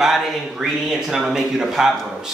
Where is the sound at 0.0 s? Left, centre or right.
Centre.